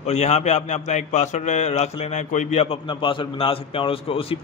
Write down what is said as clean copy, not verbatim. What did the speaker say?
और यहाँ पे आपने अपना एक पासवर्ड रख लेना है, कोई भी आप अपना पासवर्ड बना सकते हैं और उसको उसी।